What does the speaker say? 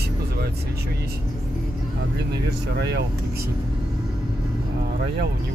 Называется. Еще есть длинная версия Royal Exceed. Royal у него.